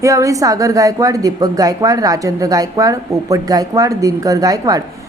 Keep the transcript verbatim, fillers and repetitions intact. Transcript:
यावेळी सागर गायकवाड, दीपक गायकवाड, राजेंद्र गायकवाड, पोपट गायकवाड, दिनकर गायकवाड.